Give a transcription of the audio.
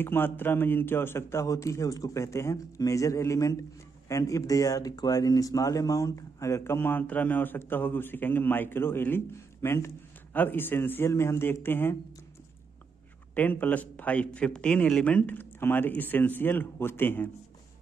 मात्रा में जिनकी आवश्यकता होती है उसको कहते हैं major element, and if they are required in small amount, अगर कम मात्रा में आवश्यकता होगी उसे कहेंगे माइक्रो एलिमेंट। अब इसेंशियल में हम देखते हैं 10 + 5 15 एलिमेंट हमारे इसेंशियल होते हैं।